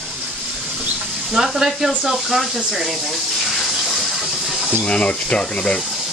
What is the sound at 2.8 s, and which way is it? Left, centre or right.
Bathtub, centre.